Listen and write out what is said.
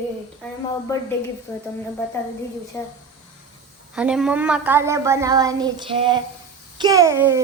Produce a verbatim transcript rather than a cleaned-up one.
અને મારો birthday gift તમને બતાવી દીધું છે. અને મમ્મા કાલે બનાવવાની છે કે.